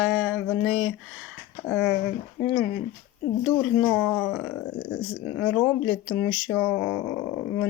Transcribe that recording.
Вони ну, дурно роблять, тому що вони.